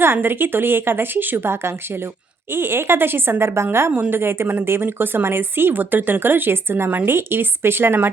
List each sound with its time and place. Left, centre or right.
0.0 s speech: right